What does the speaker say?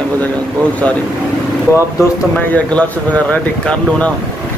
बहुत सारी। तो अब दोस्तों मैं ये ग्लव्स वगैरह रेडी कर लूँ ना।